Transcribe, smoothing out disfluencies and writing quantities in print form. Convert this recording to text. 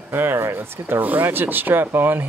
All right, let's get the ratchet strap on.